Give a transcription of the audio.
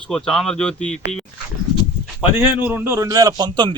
చూసుకోవచ్చు. ఆంధ్రజ్యోతి టీవీ 15/2/2019.